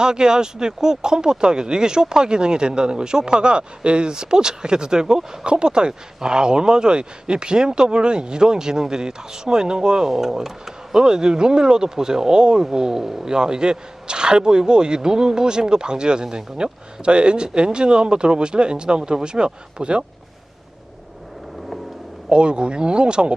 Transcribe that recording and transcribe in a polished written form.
할 수도 있고 컴포트하게도, 이게 소파 기능이 된다는 거예요. 소파가 스포츠하게도 되고 컴포트하게. 아, 얼마나 좋아. 이 BMW는 이런 기능들이 다 숨어 있는 거예요. 얼마나 룸미러도 보세요. 어이구, 야, 이게 잘 보이고 이게 눈부심도 방지가 된다니까요. 자, 엔진을 한번 들어보실래요? 엔진 한번 들어보시면 보세요. 어이구, 우렁찬 거.